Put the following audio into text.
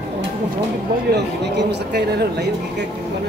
100 ba yun? Hindi kayo masakay na ron, layo kay.